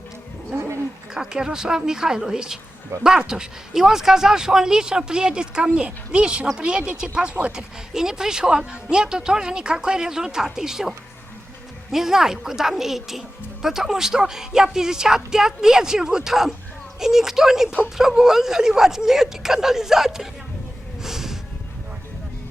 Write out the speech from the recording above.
Как Ярослав Михайлович Бартош. И он сказал, что он лично приедет ко мне, лично приедет и посмотрит. И не пришел. Нету тоже никакой результата, и все. Не знаю, куда мне идти. Потому что я 55 лет живу там, и никто не попробовал заливать мне эти канализации.